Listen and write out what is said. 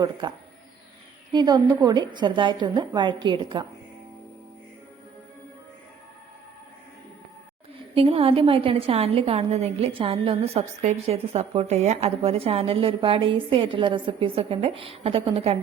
കൊടുക്കാം. ഇനി ഇതൊന്നുകൂടി ചെറുതായിട്ടൊന്ന് വഴറ്റിയെടുക്കാം. നിങ്ങൾ ആദ്യമായിട്ടാണ് ചാനൽ കാണുന്നതെങ്കിൽ ചാനലൊന്ന് സബ്സ്ക്രൈബ് ചെയ്ത് സപ്പോർട്ട് ചെയ്യുക. അതുപോലെ ചാനലിൽ ഒരുപാട് ഈസി ആയിട്ടുള്ള റെസിപ്പീസൊക്കെ ഉണ്ട്, അതൊക്കെ ഒന്ന് കണ്ടു.